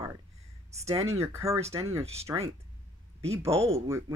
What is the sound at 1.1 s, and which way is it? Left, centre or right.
Speech, centre.